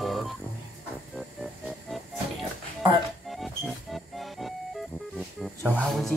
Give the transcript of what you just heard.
Alright. So how was